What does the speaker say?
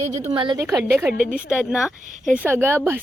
जे तुम्हाला ते खड्डे खड्डे दिसत आहेत ना, हे सगळं.